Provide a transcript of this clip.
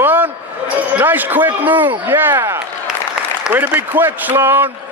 Sloan. Nice quick move, yeah. Way to be quick, Sloan.